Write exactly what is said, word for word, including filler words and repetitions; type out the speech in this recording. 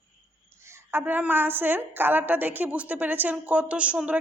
আপনারা মাছের কালারটা দেখে বুঝতে পেরেছেন কত সুন্দর।